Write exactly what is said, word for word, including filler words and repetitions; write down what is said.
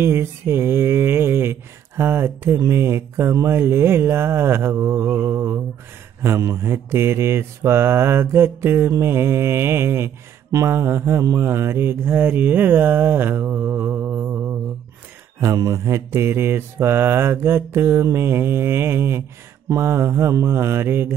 से हाथ में कमल लाओ। हम हैं तेरे स्वागत में माँ हमारे घर आओ। हम हैं तेरे स्वागत में माँ हमारे।